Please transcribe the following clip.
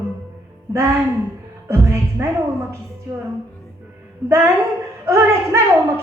Ben öğretmen olmak istiyorum. Ben öğretmen olmak.